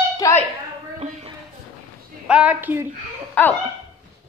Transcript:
Okay. Bye, cutie. Oh.